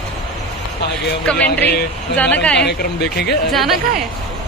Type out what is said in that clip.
आ गया कमेंट्री। जाना कहाँ है? कार्यक्रम देखेंगे। जाना कहाँ है?